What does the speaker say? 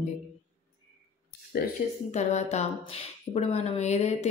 search చేసిన తర్వాత ఇప్పుడు మనం ఏదైతే